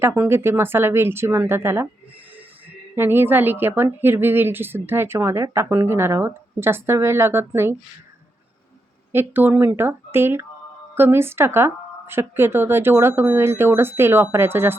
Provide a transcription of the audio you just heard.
टाकून घेते, मसाला वेलची म्हणतात त्याला. आणि ही झाली की आपण हिरवी वेलचीसुद्धा याच्यामध्ये टाकून घेणार आहोत. जास्त वेळ लागत नाही, 1-2 मिनटं. तेल कमीच टाका, शक्यतो तर जेवढं कमी होईल तेवढंच तेल वापरायचं जास्त.